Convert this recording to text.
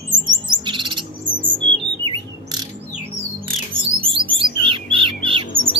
(no speech)